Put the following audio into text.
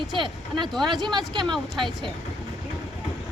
છે અને આ ધોરાજીમાં જ કેમ આવું થાય છે?